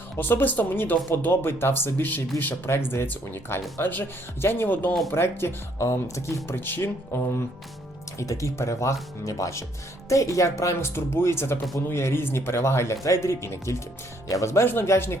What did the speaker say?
Особисто мені до вподоби та все більше і більше проект здається унікальним, адже я ні в одному проекті таких причин і таких переваг не бачив. Те, як Primex турбується та пропонує різні переваги для трейдерів і не тільки. Я безмежно вдячний.